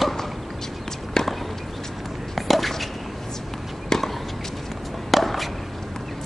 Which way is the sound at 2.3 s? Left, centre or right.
Centre.